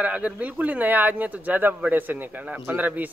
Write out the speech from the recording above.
अगर बिल्कुल ही नया आदमी है तो ज़्यादा बड़े से नहीं करना, 15-20।